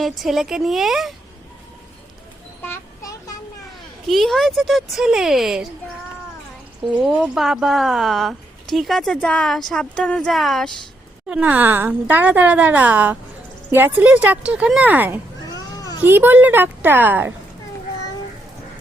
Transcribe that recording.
ছেলেকে নিয়ে। কি হয়েছে তোর ছেলের? ও বাবা, ঠিক আছে যা, সাবধানে যাস। না, দাঁড়া দাঁড়া দাঁড়া, গেছিলিস ডাক্তারখানায়? কি বললো ডাক্তার?